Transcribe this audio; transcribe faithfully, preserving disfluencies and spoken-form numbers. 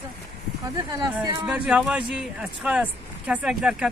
Ji ber vî hava jî ez çiqas kesek derket.